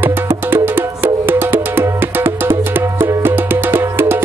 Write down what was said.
(no speech)